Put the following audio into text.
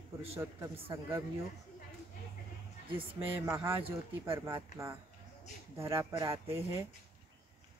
पुरुषोत्तम संगम युग, जिसमें महाज्योति परमात्मा धरा पर आते हैं।